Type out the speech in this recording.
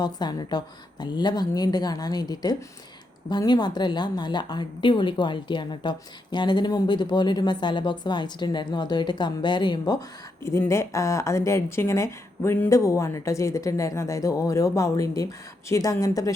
ബോക്സാണ് കേട്ടോ. നല്ല ഭംഗിയുണ്ട് കാണാൻ വേണ്ടിയിട്ട്. ഭംഗി മാത്രമല്ല, നല്ല അടിപൊളി ക്വാളിറ്റിയാണ് കേട്ടോ. ഞാനിതിന് മുമ്പ് ഇതുപോലൊരു മസാല ബോക്സ് വാങ്ങിച്ചിട്ടുണ്ടായിരുന്നു. അതുമായിട്ട് കമ്പയർ ചെയ്യുമ്പോൾ അതിന്റെ എഡ്ജ് ഇങ്ങനെ വിണ്ട് പോവാണ് കേട്ടോ ചെയ്തിട്ടുണ്ടായിരുന്നത്. അതായത് ഓരോ ബൗളിന്റെയും. പക്ഷേ ഇതങ്ങനത്തെ